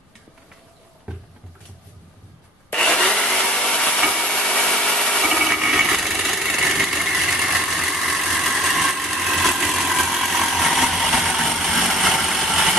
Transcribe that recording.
(no speech)